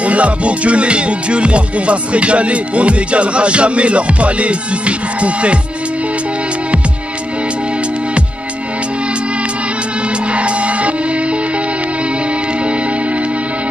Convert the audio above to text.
On a beau gueuler, croire qu'on va se régaler, on n'égalera jamais leur palais. Ici c'est tout ce qu'on teste.